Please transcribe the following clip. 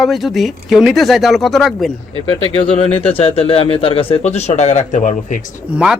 যদি কেউ নিতে চায় তাহলে কত রাখবেন? এই পেয়ারটা কেউ যদি নিতে চায় তাহলে আমি তার কাছে 2500 টাকা রাখতে পারবো ফিক্সড। মাত্র।